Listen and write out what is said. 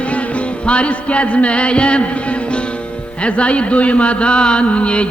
Paris gezmeye, Ezayı duymadan.